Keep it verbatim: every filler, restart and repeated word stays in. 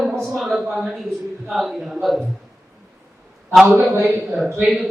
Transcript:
மோசமா நடப்பாங்கன்னு நீங்க சொல்லிட்டு இருந்தா அதை நீங்க நம்பாதீங்க. நான் ஒரு ட்ரெயின்.